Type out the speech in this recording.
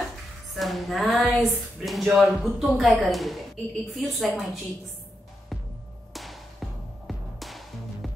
Some nice brinjal guttunkai curry with it. It feels like my cheeks.